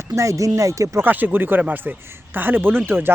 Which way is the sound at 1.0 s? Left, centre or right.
Right.